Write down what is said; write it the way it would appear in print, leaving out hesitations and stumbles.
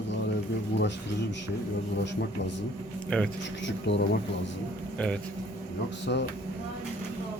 Daha evde uğraştırıcı bir şey. Biraz uğraşmak lazım. Evet. Küçük küçük doğramak lazım. Evet. Yoksa.